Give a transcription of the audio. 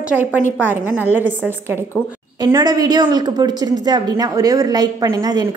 Try பண்ணி பாருங்கள், நல்ல ரிசல்ட்ஸ் கிடைக்கும். என்னோடய வீடியோ உங்களுக்கு பிடிச்சிருந்தது அப்படின்னா ஒரே ஒரு லைக் பண்ணுங்கள், அது எனக்கு.